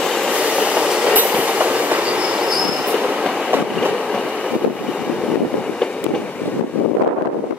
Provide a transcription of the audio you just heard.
(no speech)